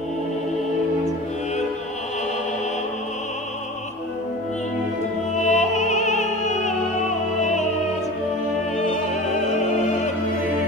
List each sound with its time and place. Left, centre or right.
5.4 s music: left
8.7 s music: left